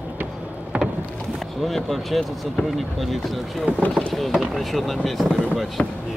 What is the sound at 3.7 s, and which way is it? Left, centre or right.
Speech, right.